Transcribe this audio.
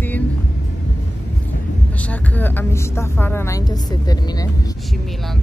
Așa că am ieșit afară înainte să se termine și Milan.